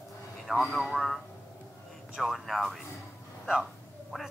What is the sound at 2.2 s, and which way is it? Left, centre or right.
Speech, centre.